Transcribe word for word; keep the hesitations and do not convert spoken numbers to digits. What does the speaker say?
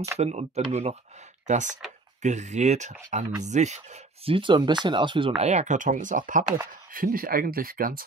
Drin und dann nur noch das Gerät an sich. Sieht so ein bisschen aus wie so ein Eierkarton, ist auch Pappe, finde ich eigentlich ganz